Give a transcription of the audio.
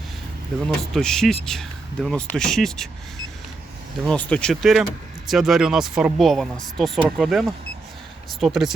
96, 96, 94. Ця двері у нас фарбована. 141, 130.